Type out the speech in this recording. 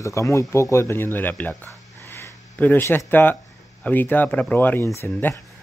Toca muy poco dependiendo de la placa. Pero ya está habilitada para probar y encender.